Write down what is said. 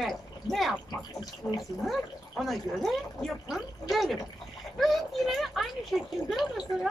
Ne yapmak istiyorsunuz ona göre yapın derim. Evet, yine aynı şekilde mesela.